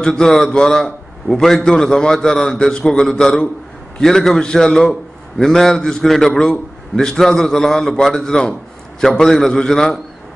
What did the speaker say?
చిత్రాల ద్వారా ఉపయుక్తమైన సమాచారాన్ని తెలుసుకోగలుగుతారు. కీలక విషయాల్లో నిర్ణయాలు తీసుకునేటప్పుడు నిష్ణాతుల సలహాలను పాటించడం చెప్పదగిన సూచన.